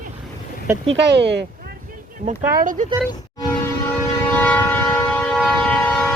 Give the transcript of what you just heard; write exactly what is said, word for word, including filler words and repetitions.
तर ती काय मग काढू दे तरी.